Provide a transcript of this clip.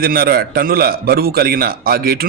8.5 టన్నుల బరువు కలిగిన ఆ గేటును.